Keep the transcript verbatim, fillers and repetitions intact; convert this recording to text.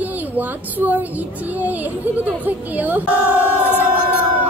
What's your E T A 해보도록 할게요.